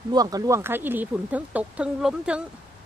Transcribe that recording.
ร่วงก็ร่วงคักอีหลีผุน ทั้งตกทั้งล้มทั้ง